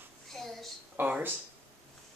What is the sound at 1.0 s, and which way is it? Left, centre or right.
Speech, right.